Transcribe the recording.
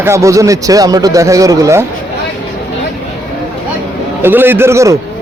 টাকা বুঝে নিচ্ছে, আমরা একটু দেখাই গরুগুলা। এগুলো ঈদের গরু।